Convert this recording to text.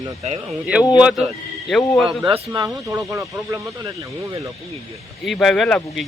નહોતા આવ્યા. હું તો ગયો એવું હતું, એવું હતું. બસમાં હું થોડો ઘણો પ્રોબ્લેમ હતો ને એટલે હું વેલો પૂગી ગયો હતો. ઈ ભાઈ વહેલા પૂગી.